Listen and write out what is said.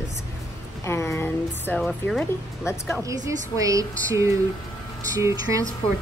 And so if you're ready, let's go. Easiest way to transport